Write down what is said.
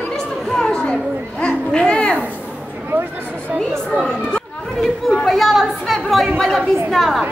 Nešto kažem. Možda su sad Nismo prvi put, pa ja vam sve brojim, valjda bi znala.